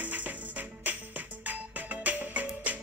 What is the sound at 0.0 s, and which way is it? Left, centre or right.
Music, right.